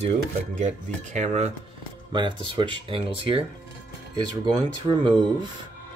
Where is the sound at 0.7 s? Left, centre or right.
Right.